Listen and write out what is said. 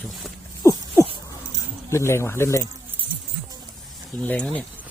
เล่นแรงว่ะเล่นแรง เล่นแรงนะเนี่ย